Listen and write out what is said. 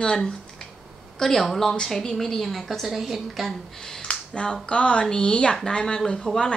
เงิน ก็เดี๋ยวลองใช้ดีไม่ดียังไงก็จะได้เห็นกัน แล้วก็อันนี้อยากได้มากเลยเพราะว่า